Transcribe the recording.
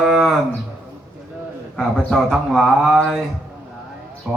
ญ ข้าพเจ้าทั้งหลาย ข